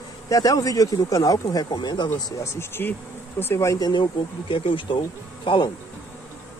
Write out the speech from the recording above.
Tem até um vídeo aqui no canal que eu recomendo a você assistir, você vai entender um pouco do que é que eu estou falando.